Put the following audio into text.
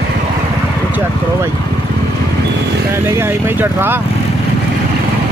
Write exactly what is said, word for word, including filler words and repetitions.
ये चेक करो भाई, पहले के आई में ही चढ़ रहा।